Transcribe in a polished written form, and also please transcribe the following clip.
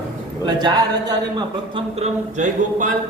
એટલે જાહેર હજારીમાં પ્રથમ ક્રમ જયગોપાલ.